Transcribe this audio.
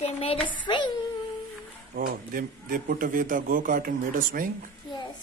They made a swing. Oh, they put away the go-kart and made a swing? Yes.